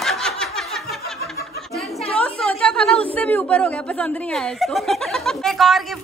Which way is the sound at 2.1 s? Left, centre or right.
Centre.